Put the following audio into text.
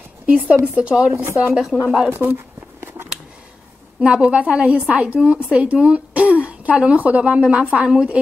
20 تا 24 رو دوست دارم بخونم براتون. نبوت علیه صیدون. کلام خداوند به من فرمود.